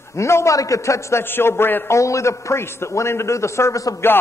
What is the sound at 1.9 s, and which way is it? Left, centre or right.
A man's voice, left.